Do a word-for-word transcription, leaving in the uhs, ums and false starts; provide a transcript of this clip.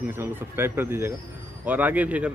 Channel को subscribe कर दीजिएगा। और आगे भी अगर।